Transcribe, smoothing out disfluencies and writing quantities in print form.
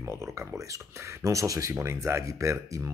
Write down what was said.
Modo rocambolesco. Non so se Simone Inzaghi per